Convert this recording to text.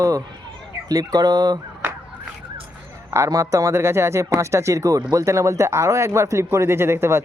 Flip করো। আর মাত্র আমাদের কাছে আছে 5টা চিরকুট। বলতে না বলতে আরও একবার ফ্লিপ করে দিয়েছে, দেখতে পাচ্ছ।